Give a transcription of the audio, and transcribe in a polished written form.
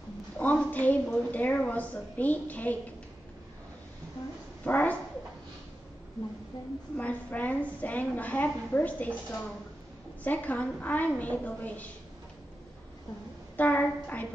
On the table there was a big cake. First, my friends sang a happy birthday song. Second, I made a wish. Third, I